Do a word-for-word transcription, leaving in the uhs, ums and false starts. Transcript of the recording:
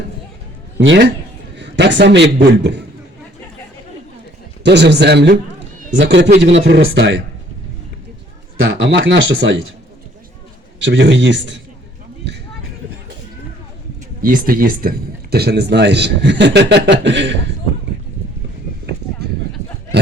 Ні? Так само, як бульбу. Тоже в землю закопують, вона проростає. Та, а мак нащо садять? Щоб його їсти. Їсти, їсти. Ти ще не знаєш.